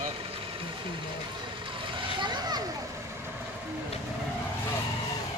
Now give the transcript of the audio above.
चलो।